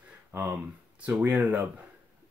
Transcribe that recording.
So we ended up